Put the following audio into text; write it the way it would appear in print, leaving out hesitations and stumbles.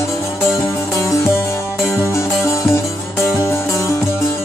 (no speech)